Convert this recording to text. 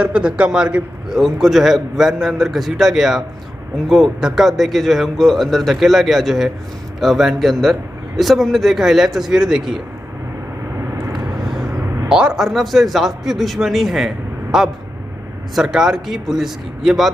पे धक्का मार के उनको जो है वैन में अंदर घसीटा गया, उनको धक्का दे के जो है उनको अंदर धकेला गया जो है वैन के अंदर। ये सब हमने देखा है, लाइव तस्वीरें देखी है। और अर्नब से ज़ाती दुश्मनी है अब सरकार की, पुलिस की। ये बात।